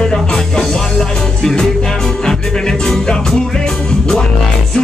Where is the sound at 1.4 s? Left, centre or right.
Centre.